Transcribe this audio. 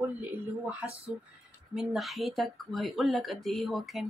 كل اللي هو حاسه من ناحيتك، وهيقولك قد إيه هو كان.